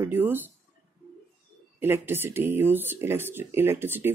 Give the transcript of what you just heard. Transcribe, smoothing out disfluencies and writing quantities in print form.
Produce electricity, use electricity.